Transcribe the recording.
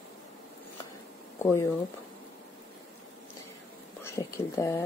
Qoyub bu şəkildə.